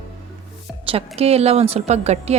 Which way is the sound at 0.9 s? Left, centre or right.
Right.